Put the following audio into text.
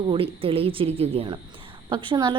കൂടി തെളിയിച്ചിരിക്കുകയാണ്. പക്ഷെ നല്ല.